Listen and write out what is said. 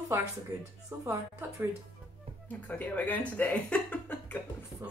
So far, so good. So far, touch wood. Oh God, yeah, we're going today. God.